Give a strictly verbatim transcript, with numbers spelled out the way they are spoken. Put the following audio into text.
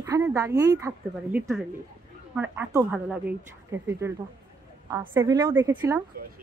এখানে দাঁড়িয়েই থাকতে পারি লিটারেলি, আমার এত ভালো লাগে এই ক্যাথিড্রালটা। সেভিলেও দেখেছিলাম।